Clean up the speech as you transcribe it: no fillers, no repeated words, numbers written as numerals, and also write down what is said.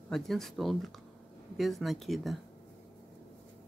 Один столбик без накида.